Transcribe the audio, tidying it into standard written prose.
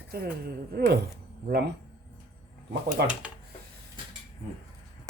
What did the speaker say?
ลำ หมักไว้ก่อน